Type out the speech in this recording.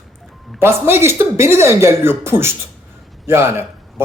Basmaya geçtim, beni de engelliyor puşt. Yani.